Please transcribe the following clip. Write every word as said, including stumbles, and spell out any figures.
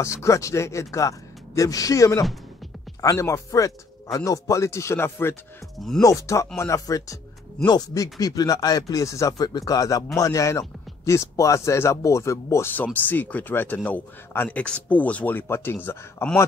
Scratch their head, cause them shame, you know. And them a fret. Enough politician a fret, enough top man a fret, enough big people in the high places a fret, because of money, you know. This pastor is about to bust some secret right now and expose whole heap of things. A matter